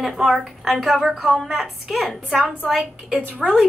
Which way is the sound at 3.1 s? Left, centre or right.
Right.